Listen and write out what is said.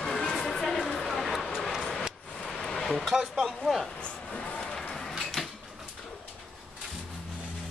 The close button works.